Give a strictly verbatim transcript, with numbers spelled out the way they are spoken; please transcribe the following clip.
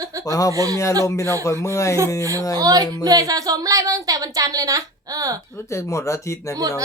ข่อยฮอดบ่มีอารมณ์พี่น้องข่อยเมื่อยมื้อนี้เมื่อย โอ้ย เมื่อย เหนื่อยสะสมไล่มาตั้งแต่วันจันทร์เลยนะเออ รู้จะหมดอาทิตย์นะ หมด พี่น้อง